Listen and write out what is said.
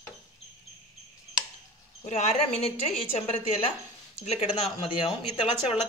ഒരു അര മിനിറ്റ് ഈ ചെമ്പരത്തി ഇല ഇതിൽ കിടന്നാൽ മതിയാവും. ഈ തിളച്ച വെള്ളത്തിൽ.